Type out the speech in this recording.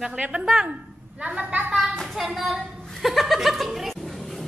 Nggak kelihatan, Bang. Selamat datang di channel.